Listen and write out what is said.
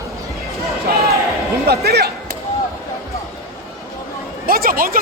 자, 뭔가 때려. 먼저.